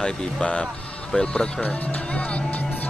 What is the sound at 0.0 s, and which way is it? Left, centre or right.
Speech, left.